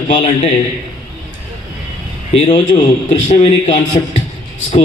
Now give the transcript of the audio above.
చెప్పాలంటే ఈరోజు Krishnaveni concept school.